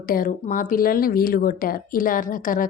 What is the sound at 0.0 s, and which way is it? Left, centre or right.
A woman's voice, left.